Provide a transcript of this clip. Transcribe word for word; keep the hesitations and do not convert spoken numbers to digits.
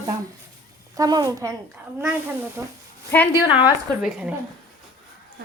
থামামু fan নাই, fan তো। Fan দিও না, আওয়াজ করবে এখানে।